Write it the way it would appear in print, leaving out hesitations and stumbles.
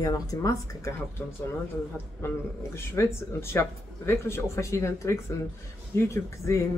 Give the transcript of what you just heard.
Ja noch die Maske gehabt und so, ne? Dann hat man geschwitzt und ich habe wirklich auch verschiedene Tricks in YouTube gesehen.